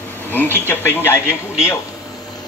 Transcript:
มึงคิดจะเป็นใหญ่เพียงผู้เดียว